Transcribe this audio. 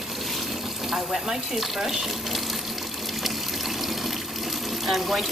I wet my toothbrush. I'm going to